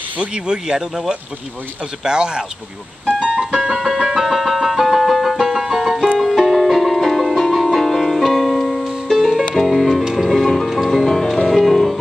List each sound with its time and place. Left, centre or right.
0.2 s speech: right
3.3 s music: centre